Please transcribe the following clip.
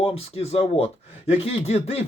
Омський завод, який діди.